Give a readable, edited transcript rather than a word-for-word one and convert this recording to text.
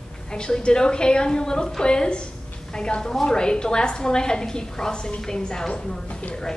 I actually did okay on your little quiz. I got them all right. The last one I had to keep crossing things out in order to get it right.